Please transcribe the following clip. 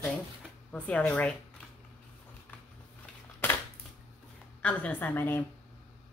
Thing. We'll see how they write. I'm just going to sign my name.